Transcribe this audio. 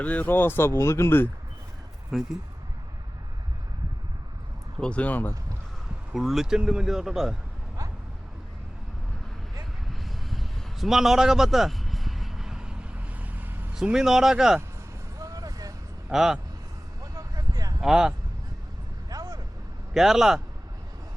റോസാ പൂ നിൽക്കുന്നുണ്ട്. നോക്കി, റോസ് കാണണ്ട. ഫുള്ള് ചെണ്ടുമല്ലി തോട്ടട്ടാ. സുമ്മാ നോടാക്ക പത്ത സുമ്മി നോടാക്ക. ആ ആ കേരള.